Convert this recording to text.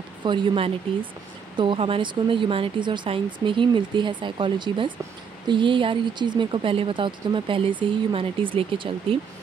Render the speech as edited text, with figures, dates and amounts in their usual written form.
For humanities. तो हमारे school में ह्यूमैनिटीज़ और साइंस में ही मिलती है साइकोलॉजी बस। तो ये यार ये चीज़ मेरे को पहले बताओ तो मैं पहले से ही ह्यूमैनिटीज़ लेके चलती।